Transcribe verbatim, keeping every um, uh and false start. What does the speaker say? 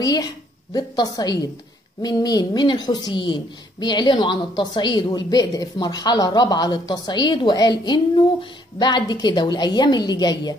بالتصعيد من مين؟ من الحوثيين. بيعلنوا عن التصعيد والبدء في مرحلة رابعة للتصعيد، وقال إنه بعد كده والأيام اللي جاية.